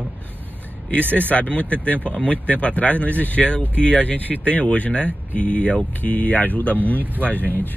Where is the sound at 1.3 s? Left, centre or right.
Left.